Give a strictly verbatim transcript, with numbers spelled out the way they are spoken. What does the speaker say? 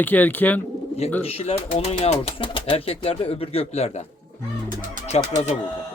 Peki erkeğin Ye- Dişiler onun yavrusu, erkekler de öbür göklerden. Hmm. Çapraza burada.